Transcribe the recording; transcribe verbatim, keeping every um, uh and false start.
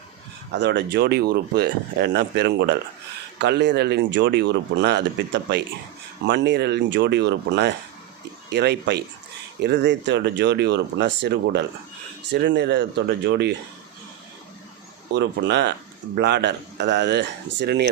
அதோட ஜோடி உறுப்பு என்ன? பெருங்குடல். கல்லீரலின் ஜோடி உறுப்புனா அது பித்தப்பை. மண்ணீரலின் ஜோடி உறுப்புனா இரைப்பை. இருதயத்தோட ஜோடி உறுப்புனா சிறுகுடல். சிறுநீரகத்தோட ஜோடி உறுப்புனா பிளாடர், அதாவது சிறுநீர்.